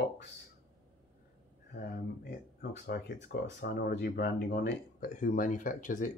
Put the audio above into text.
Box. It looks like it's got a Synology branding on it, but who manufactures it,